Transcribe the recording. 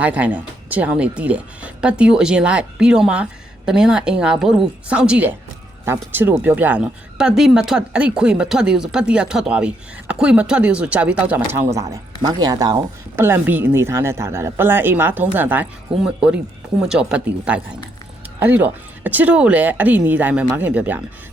လိုက်ခိုင်းတယ်ချစ်အောင်နေတီးတယ်ပတ်တီကိုအရင်လိုက်ပြီးတော့မှတနင်္လာအင်္ဂါဗုဒ္ဓဘူးစောင့်ကြည့်တယ်ဒါချစ်လို့ပြောပြရနော်ပတ်တီမထွက်အဲ့ဒီခွေမထွက်သေးဘူးဆိုပတ်တီကထွက်သွားပြီအခွေမထွက်သေးဘူးဆိုကြာပြီးတောက်ကြမှာချောင်းကစားတယ်မခင်ရတောင် plan B အနေထားနဲ့ထားတာတယ်။ Plan A မှာထုံးစံတိုင်းဟူးဟိုဒီဖူးမကြော့ပတ်တီကိုတိုက်ခိုင်းတယ်အဲ့ဒီတော့အချစ်တို့ကိုလည်းအဲ့ဒီနေတိုင်းပဲမခင်ပြောပြမယ်။